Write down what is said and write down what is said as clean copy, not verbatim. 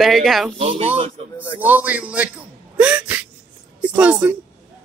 There you go. Slowly lick them. Slowly lick them. Close.